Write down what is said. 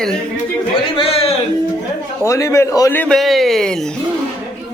ओली भेल, ओली भेल.